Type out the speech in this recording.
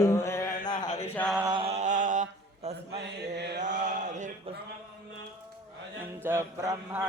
హవిషా తస్మై దేవాధిబ్రహ్మ బ్రహ్మ.